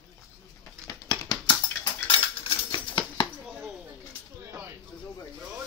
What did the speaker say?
Přes zoubek.